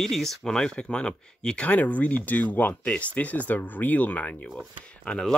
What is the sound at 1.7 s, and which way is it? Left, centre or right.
Speech, left.